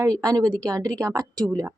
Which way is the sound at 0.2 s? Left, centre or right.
Right.